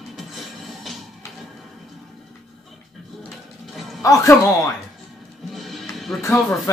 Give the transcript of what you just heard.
Oh, come on! Recover.